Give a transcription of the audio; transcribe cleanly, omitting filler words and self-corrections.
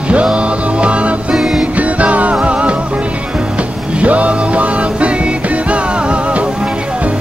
You're the one I'm thinking of. You're the one I'm thinking of.